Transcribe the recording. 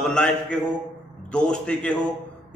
Life के हो, दोस्ती के हो।